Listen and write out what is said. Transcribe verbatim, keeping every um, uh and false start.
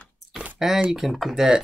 And you can put the